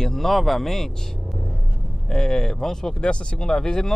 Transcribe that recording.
Novamente, vamos supor que dessa segunda vez ele não